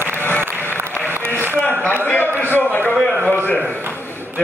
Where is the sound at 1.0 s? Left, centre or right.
Right.